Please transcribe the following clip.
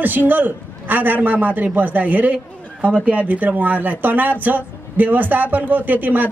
Single आधारमा मात्रै बस्दाखेरि अब त्यहाँभित्र उहाँहरूलाई तनाव छ व्यवस्थापनको, त्यति मात्र।